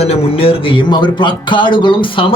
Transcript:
തന്നെ മുന്നേറുകയും അവർ പ്ലക്കാർഡുകളും.